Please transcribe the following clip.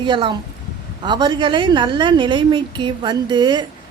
செய்யலாம். அவர்களே நல்ல நிலைமைக்கு வந்து.